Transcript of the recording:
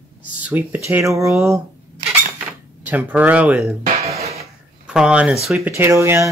Sweet potato roll. Tempura with prawn and sweet potato again.